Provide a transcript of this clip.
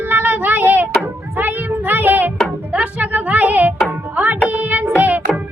লাল ভাইয়ে, সাইম ভাইয়ে, দর্শক ভাইয়ে, অডিয়েন্সে।